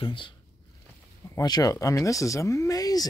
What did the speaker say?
Watch out. I mean, this is amazing.